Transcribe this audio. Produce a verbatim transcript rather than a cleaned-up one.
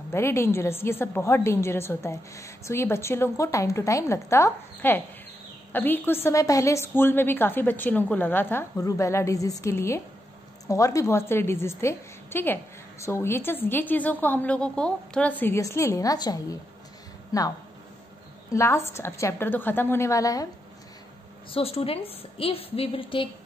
Very dangerous, ये सब बहुत डेंजरस होता है। सो, ये बच्चे लोगों को time to time लगता है। अभी कुछ समय पहले स्कूल में भी काफ़ी बच्चे लोगों को लगा था रूबेला डिजीज़ के लिए, और भी बहुत सारे डिजीज़ थे, ठीक है। सो, ये चीज़ ये चीज़ों को हम लोगों को थोड़ा सीरियसली लेना चाहिए। Now last, अब चैप्टर तो ख़त्म होने वाला है। So students, if we will take